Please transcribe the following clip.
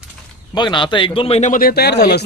बघ ना, आता 1-2 महिन्यामध्ये हे तयार झालं.